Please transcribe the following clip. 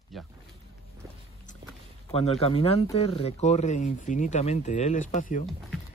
Ya. Cuando el caminante recorre infinitamente el espacio,